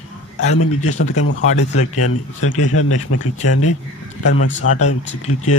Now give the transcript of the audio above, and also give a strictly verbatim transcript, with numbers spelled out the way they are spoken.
Add మీద click చేసిన తర్వాత మనకి హార్డ్ సెలెక్ట్ చేయండి. సెలెక్ట్ చేసిన నెక్స్ట్ మీద క్లిక్ చేయండి. కానీ మనకి సాటా క్లిక్.